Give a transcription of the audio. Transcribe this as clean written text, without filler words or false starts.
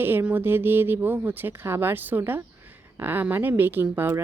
এর মধ্যে দিয়ে দিব হচ্ছে খাবার সোডা, মানে বেকিং পাউডার।